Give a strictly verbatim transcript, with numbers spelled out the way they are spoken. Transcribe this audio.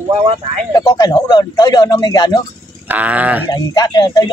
Nó có cái lỗ đó, tới đó nó mới ra nước. À. Tại vì cát tới.